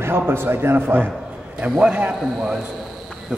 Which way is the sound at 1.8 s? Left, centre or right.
Right.